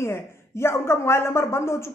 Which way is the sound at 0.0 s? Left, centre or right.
Left.